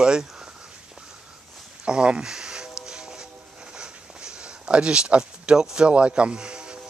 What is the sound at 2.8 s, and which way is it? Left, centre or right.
Music, centre.